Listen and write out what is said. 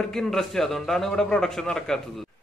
Interest. അതുകൊണ്ടാണ് ഇവിടെ production നടക്കാത്തത്.